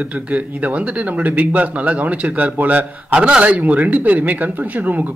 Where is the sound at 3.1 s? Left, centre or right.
Right.